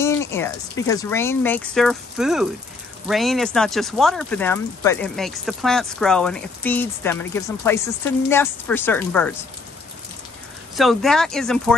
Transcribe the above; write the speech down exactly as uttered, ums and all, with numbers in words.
Is, because rain makes their food. Rain is not just water for them, but it makes the plants grow and it feeds them and it gives them places to nest for certain birds. So that is important.